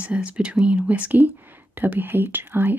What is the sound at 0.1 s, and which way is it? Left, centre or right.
Speech, centre.